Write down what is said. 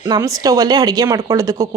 ನಮ್ಮ ಸ್ಟೌವಲ್ಲೇ ಅಡುಗೆ ಮಾಡ್ಕೊಳ್ಳೋದಕ್ಕೂ.